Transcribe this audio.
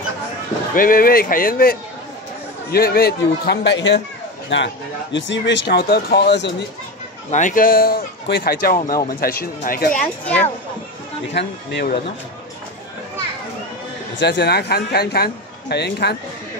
Wait, wait, wait, 凯燕 wait. Wait, wait, you come back here. Now, you see which counter call us only. 哪一个柜台叫我们，我们才去哪一个？不要叫。你看没有人哦。你在这那看看看，凯燕看。